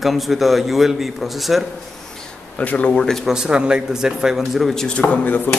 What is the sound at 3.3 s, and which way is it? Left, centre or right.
A man's voice, centre.